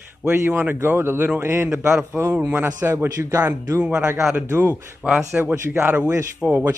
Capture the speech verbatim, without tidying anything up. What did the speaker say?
Where you wanna go, the little end, the better food. When I said what you gotta do, what I gotta do. Well, I said what you gotta wish for, what